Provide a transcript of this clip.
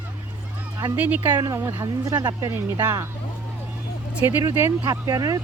안 되니까요는 너무 단순한 답변입니다. 제대로 된 답변을.